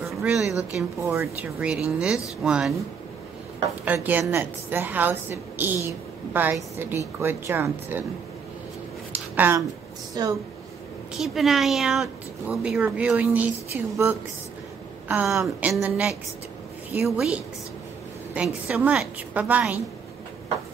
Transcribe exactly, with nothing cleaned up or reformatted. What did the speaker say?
We're really looking forward to reading this one. Again, that's The House of Eve by Sadeqa Johnson. Um, so keep an eye out. We'll be reviewing these two books um, in the next few weeks. Thanks so much. Bye-bye.